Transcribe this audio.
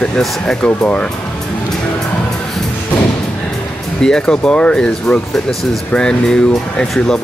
Fitness Ecobar. The Ecobar is Rogue Fitness's brand new entry-level